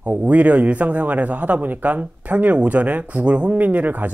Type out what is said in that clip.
오히려 일상생활에서 하다 보니까 평일 오전에 구글 홈미니를 가지고